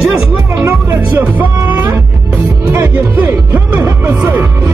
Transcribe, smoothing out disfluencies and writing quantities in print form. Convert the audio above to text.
Just let them know that you're fine and you think. Come and help me say.